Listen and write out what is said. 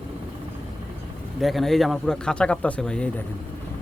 দেখেন এই যে আমার পুরো খাঁচা কাঁপতাছে ভাই, এই দেখেন।